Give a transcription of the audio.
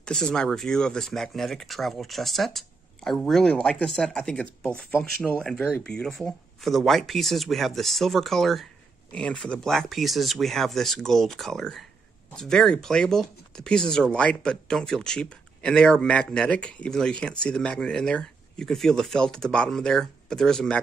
This is my review of this magnetic travel chess set. I really like this set. I think it's both functional and very beautiful. For the white pieces, we have the silver color, and for the black pieces, we have this gold color. It's very playable. The pieces are light, but don't feel cheap. And they are magnetic, even though you can't see the magnet in there. You can feel the felt at the bottom of there, but there is a magnet.